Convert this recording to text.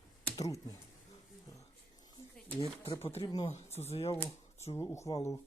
Трутні. І потрібно цю заяву, цю ухвалу.